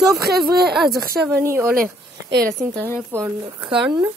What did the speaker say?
טוב חבר'ה, אז עכשיו אני הולך לשים את הטלפון כאן.